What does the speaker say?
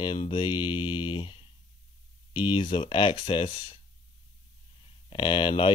In the ease of access, and all